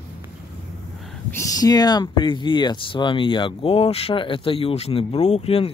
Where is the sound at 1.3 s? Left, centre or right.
Centre.